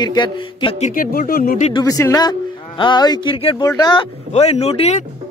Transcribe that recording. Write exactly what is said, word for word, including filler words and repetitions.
Cricket cricket বলটো নদীত ডুবিছিল না? হ্যাঁ, ওই ক্রিকেট বলটা ওই নদীত।